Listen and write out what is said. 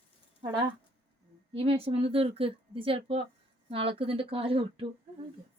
എടാ, ഈ മേശ വന്ന് തീർക്ക്. ഇത് ചിലപ്പോ നാളേക്ക് ഇതിന്റെ കാല് പൊട്ടു.